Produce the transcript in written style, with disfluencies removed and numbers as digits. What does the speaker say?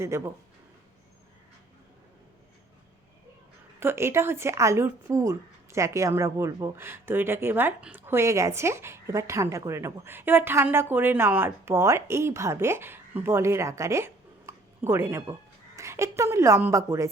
দেব। তো এটা হচ্ছে আলুর পুর, যাকে আমরা বলবো। তো এটাকে এবার হয়ে গেছে, এবার ঠান্ডা করে নেব। এবার ঠান্ডা করে নেওয়ার পর এইভাবে বলের আকারে গড়ে নেব। একটু আমি লম্বা করেছি।